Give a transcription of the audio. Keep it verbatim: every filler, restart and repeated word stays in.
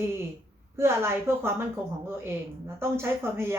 เพื่ออะไรเพื่อความมั่นคงของตัวเองนะต้องใช้ความพยายาม